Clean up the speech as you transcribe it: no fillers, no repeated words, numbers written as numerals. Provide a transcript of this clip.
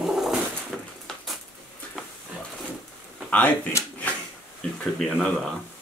I think it could be another.